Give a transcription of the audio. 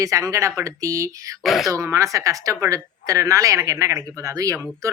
சங்கடப்படுத்தி ஒருத்தவங்க மனசை கஷ்டப்படுத்துறதுனால எனக்கு என்ன கிடைக்க போகுது? அதுவும் என் முத்து.